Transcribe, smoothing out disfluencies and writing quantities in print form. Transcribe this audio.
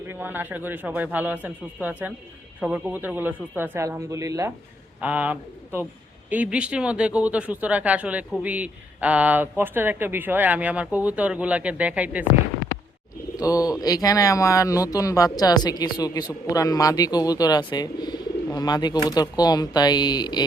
Everyone, আশা করি সবাই ভালো আছেন, সুস্থ আছেন। সবার কবুতরগুলো সুস্থ আছে আলহামদুলিল্লাহ। তো এই বৃষ্টির মধ্যে কবুতর সুস্থ রাখা আসলে খুবই কষ্টের একটা বিষয়। আমি আমার কবুতরগুলাকে দেখাইতেছি। তো এখানে আমার নতুন বাচ্চা আছে, কিছু কিছু পুরান মাদি কবুতর আছে। মাদি কবুতর কম, তাই।